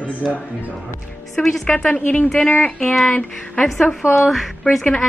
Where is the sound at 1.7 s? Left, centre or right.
Left.